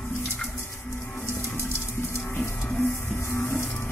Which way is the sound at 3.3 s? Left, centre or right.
Left.